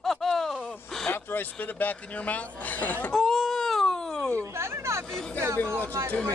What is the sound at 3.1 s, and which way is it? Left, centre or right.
Wail, centre.